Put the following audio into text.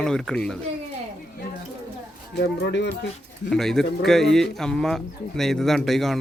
ഇവർക്കുള്ളത്. കണ്ടോ, ഇതൊക്കെ ഈ അമ്മ നെയ്തതാണ് കേട്ടോ ഈ കാണുന്നത്.